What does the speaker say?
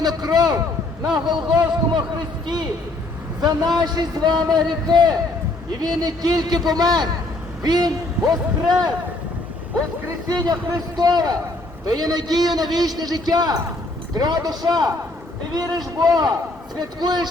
Кров на Голгофському хресті за наші з вами гріхи. І Він не тільки помер, Він воскрес. Воскресіння Христове дає надію на вічне життя. Дорога душа, ти віриш в Бога, святкуєш.